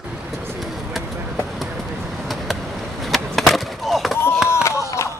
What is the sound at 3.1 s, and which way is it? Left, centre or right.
Skateboard, centre.